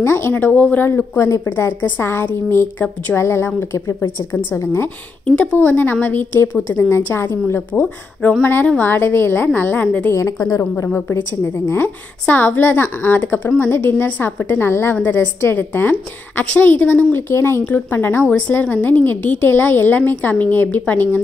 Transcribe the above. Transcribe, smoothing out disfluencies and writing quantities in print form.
என்னோடய overall look வந்து இப்படி தான் இருக்குது. சாரீ, மேக்கப், ஜுவல் எல்லாம் உங்களுக்கு எப்படி பிடிச்சிருக்குன்னு சொல்லுங்கள். இந்த பூ வந்து நம்ம வீட்டிலேயே பூத்துதுங்க, ஜாதி முல்லைப்பூ. ரொம்ப நேரம் வாடவே இல்லை, நல்லா இருந்தது. எனக்கு வந்து ரொம்ப ரொம்ப பிடிச்சிருந்ததுங்க. ஸோ அவ்வளோதான். அதுக்கப்புறம் வந்து டின்னர் சாப்பிட்டு நல்லா வந்து ரெஸ்ட் எடுத்தேன். ஆக்சுவலாக இது வந்து உங்களுக்கு ஏன் நான் இன்க்ளூட் பண்ணுறேன்னா, ஒரு சிலர் வந்து நீங்கள் டீட்டெயிலாக எல்லாமே காமிங்க எப்படி பண்ணீங்கன்னு.